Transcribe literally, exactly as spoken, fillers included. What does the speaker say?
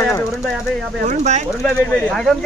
वरुण भाई यहाँ पे, यहाँ पे। वरुण भाई, वरुण भाई, wait wait.